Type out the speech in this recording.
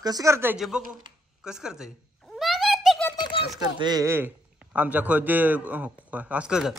कसं करताय जे बघू, कसं करताय, कसं करतंय? आमच्या खोदे असं करत.